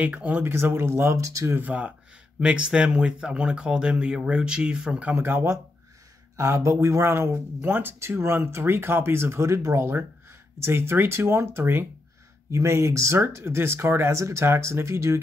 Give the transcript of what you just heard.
Only because I would have loved to have mixed them with, I want to call them the Orochi from Kamigawa. But we want to run 3 copies of Hooded Brawler. It's a 3/2 on 3. You may exert this card as it attacks, and if you do,